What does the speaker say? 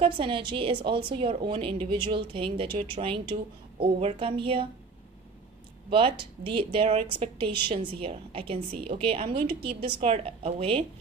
Cups energy is also your own individual thing that you're trying to overcome here. But there are expectations here, I can see. Okay, I'm going to keep this card away.